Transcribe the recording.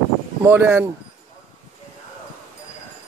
More than.